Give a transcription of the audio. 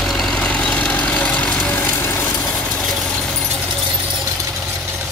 (no speech)